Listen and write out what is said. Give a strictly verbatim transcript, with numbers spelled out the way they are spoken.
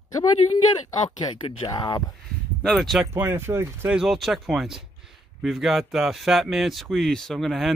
Come on, you can get it. Okay, good job. Another checkpoint. I feel like today's all checkpoints. We've got uh, Fat Man Squeeze, so I'm gonna hand.